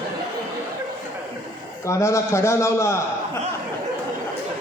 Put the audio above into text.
कानाला खडा लावला.